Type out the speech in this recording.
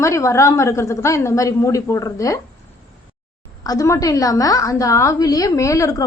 மாதிரி வராமல் இருக்கிறதுக்கு தான் இந்த மாதிரி மூடி போடுறது. அது மட்டும் இல்லாமல் அந்த ஆவிலேயே மேலே இருக்கிற